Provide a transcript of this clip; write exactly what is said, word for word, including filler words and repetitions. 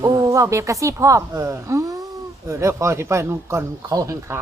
โอ้เว้าแบบกระซิบพร้อม เออ อืม เออแล้วพอสิไปนู่นก่อนเขาแห่งถาม